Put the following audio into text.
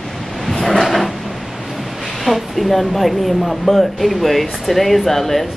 Hopefully nothing bite me in my butt. Anyways, today is our last